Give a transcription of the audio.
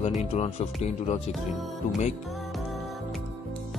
In 2015-2016 to make.